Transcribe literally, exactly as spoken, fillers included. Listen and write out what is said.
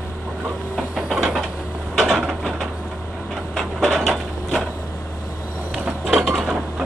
(no speech)